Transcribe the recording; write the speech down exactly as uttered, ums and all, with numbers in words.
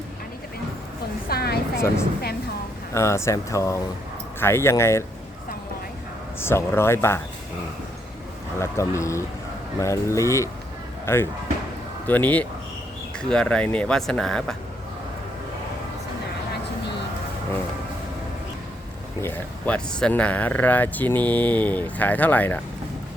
อันนี้จะเป็นสนทรายแซม สน แซมทองค่ะ อ่าแซมทองขายยังไง สองร้อยค่ะ สองร้อย บาทอืมแล้วก็มีมะลิเออตัวนี้คืออะไรเนี่ยวาสนาปะ สนาราชินี อืมเนี่ยวัสนาราชินี ขายเท่าไหร่น่ะ